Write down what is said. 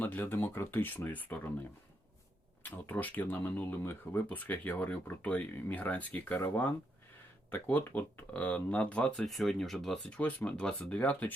Для демократичної сторони. От трошки на минулих випусках я говорив про той мігрантський караван. Так от на 20, сьогодні вже 28, 29.